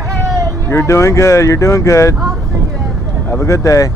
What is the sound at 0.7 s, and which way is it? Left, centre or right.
Speech, left.